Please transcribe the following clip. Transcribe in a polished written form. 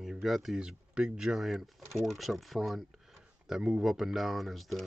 You've got these big giant forks up front that move up and down as the